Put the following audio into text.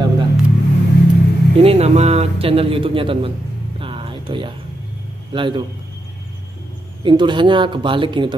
Bentar. Ini nama channel YouTube-nya teman-teman. Nah itu ya. Lah itu. Ini tulisannya kebalik ini.